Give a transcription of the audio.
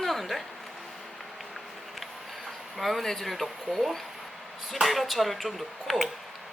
나는데? 마요네즈를 넣고 스리라차를 좀 넣고.